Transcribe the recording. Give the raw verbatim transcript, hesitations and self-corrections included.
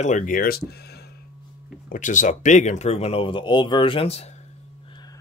Idler gears, which is a big improvement over the old versions.